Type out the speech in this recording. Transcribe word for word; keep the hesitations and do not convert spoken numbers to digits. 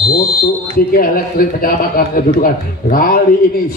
Untuk tiga elektrik menyamakan kedudukan kali ini.